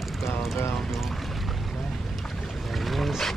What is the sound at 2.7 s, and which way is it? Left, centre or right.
Boat, centre.